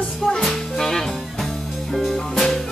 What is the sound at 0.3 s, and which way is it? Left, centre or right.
Music, centre.